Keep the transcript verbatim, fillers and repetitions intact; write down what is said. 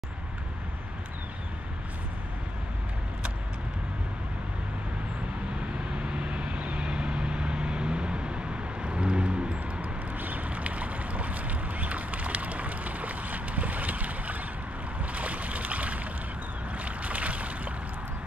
(no speech)